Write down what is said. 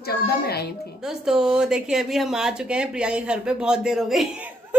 14 में आई थी। दोस्तों देखिए अभी हम आ चुके हैं प्रिया के घर पे, बहुत देर हो गई।